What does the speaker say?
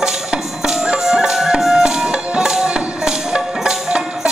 (no speech)